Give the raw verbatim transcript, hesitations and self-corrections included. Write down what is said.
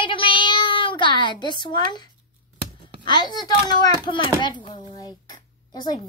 Spider-Man. We got this one. I just don't know where I put my red one. Like, it's like.